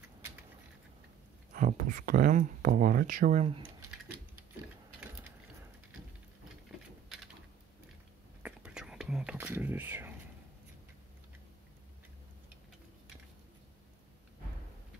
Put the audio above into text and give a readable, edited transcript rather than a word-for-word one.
Опускаем, поворачиваем. Почему-то оно так здесь.